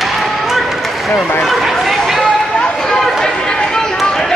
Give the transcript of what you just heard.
Never mind.